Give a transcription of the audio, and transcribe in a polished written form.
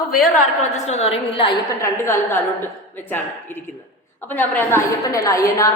അപ്പൊ വേറെ ആർക്കിയോളജിസ്റ്റ് എന്ന് പറയും, ഇല്ല, അയ്യപ്പൻ രണ്ട് കാലം താഴോട്ട് വെച്ചാണ് ഇരിക്കുന്നത്. അപ്പൊ ഞാൻ പറയാം, അയ്യപ്പന്റെ അല്ല, അയ്യനാർ.